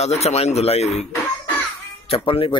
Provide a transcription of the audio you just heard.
चमाइन धुलाई हुई, चप्पल नहीं।